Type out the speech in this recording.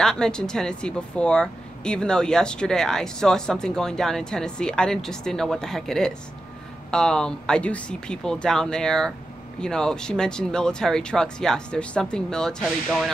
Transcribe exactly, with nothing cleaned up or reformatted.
Not mention Tennessee before, even though yesterday I saw something going down in Tennessee. I didn't just didn't know what the heck it is. Um, I do see people down there. You know, she mentioned military trucks. Yes, there's something military going